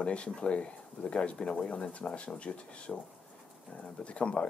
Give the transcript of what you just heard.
Combination play with the guys being away on international duty. So, but they come back.